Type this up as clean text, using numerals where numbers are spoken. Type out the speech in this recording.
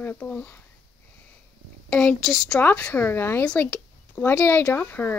Horrible. And I just dropped her, guys. Like, why did I drop her?